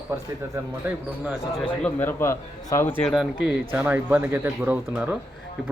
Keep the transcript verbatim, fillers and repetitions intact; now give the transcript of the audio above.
పరిస్థితి అయితే అనమాట. ఇప్పుడున్న సిచ్యువేషన్లో మిరప సాగు చేయడానికి చాలా ఇబ్బందికి అయితే గురవుతున్నారు. ఇప్పుడు.